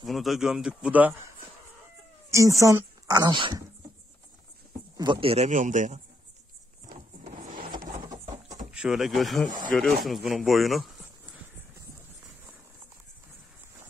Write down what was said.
Bunu da gömdük. Bu da insan anam. Bak, eremiyorum da ya. Şöyle görüyorsunuz bunun boyunu.